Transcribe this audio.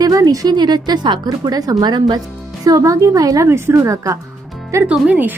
तेव्हा निशी नीरजच्या साखरपुडा समारंभात सहभागी व्हायला विसरू नका. तर तुम्ही निशी.